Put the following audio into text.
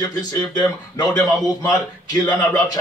If you save them, now them a move mad, kill and a rob.